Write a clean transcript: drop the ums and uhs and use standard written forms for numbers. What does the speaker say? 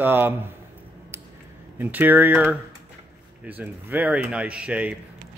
Interior is in very nice shape.